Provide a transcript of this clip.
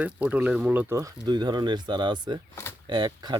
পটলের মূলত দুই ধরনের চারা আছে, এক।